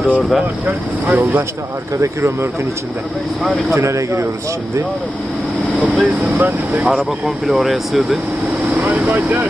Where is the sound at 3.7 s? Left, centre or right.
Right.